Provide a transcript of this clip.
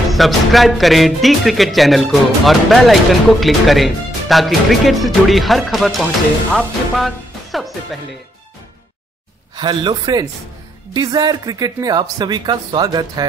Subscribe करें D cricket channel को और बेल आइकन को क्लिक करें ताकि क्रिकेट से जुड़ी हर खबर पहुंचे आपके पास सबसे पहले। Hello friends, Dzire cricket में आप सभी का स्वागत है।